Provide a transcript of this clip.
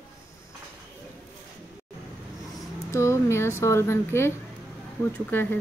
तो मेरा शॉल बनके हो चुका है।